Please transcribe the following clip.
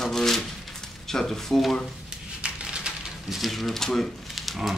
Proverbs chapter 4. It's just real quick.